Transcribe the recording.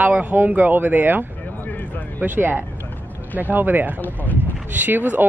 Our homegirl over there. Where's she at? Like over there. On the phone. She was